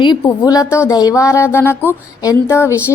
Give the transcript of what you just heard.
ఈ పువ్వులతో దైవారాధనకు ఎంతో.